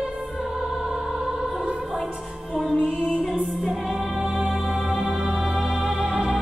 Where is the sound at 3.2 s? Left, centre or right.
Centre.